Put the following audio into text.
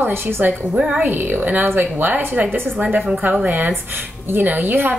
And she's like, where are you? And I was like, what? She's like, this is Linda from Covance. You know, you have